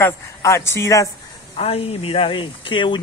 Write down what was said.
Achiras. Ay, mira, ve, qué uña.